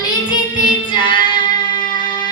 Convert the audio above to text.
যেতে চাই।